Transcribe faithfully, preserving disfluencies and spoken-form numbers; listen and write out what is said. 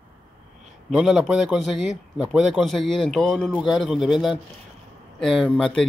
¿Dónde la puede conseguir? La puede conseguir en todos los lugares donde vendan eh, material.